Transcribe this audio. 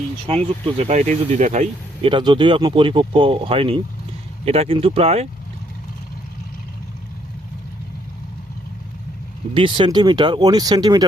সংযুক্ত যেটা, এটাই যদি দেখাই, এটা যদিও এখনো পরিপক্ক হয়নি, এটা কিন্তু প্রায় 20 সেন্টিমিটার 19 সেন্টিমিটার।